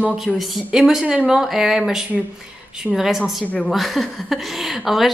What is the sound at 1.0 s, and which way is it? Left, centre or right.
Speech, centre.